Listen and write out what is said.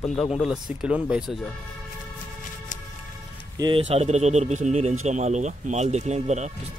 15 quintal 80 kilo 22,000। ये 13.5-14 रुपये समझिए रेंज का माल होगा। माल देख लें एक बार आप किस।